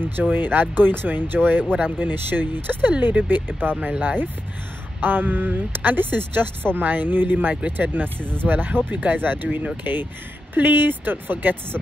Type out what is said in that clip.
Are going to enjoy what I'm going to show you, just a little bit about my life. And this is just for my newly migrated nurses as well. I hope you guys are doing okay. Please don't forget to